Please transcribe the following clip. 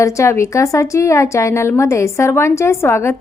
चर्चा विकासाची या चॅनलमध्ये सर्वांचे स्वागत.